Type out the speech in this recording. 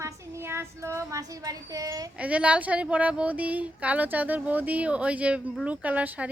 মাসি নিয়ে আসলো মাসির বাড়িতে। এই যে লাল শাড়ি পরা বৌদি, কালো চাদর বৌদি, ওই যে ব্লু কালার শাড়ি।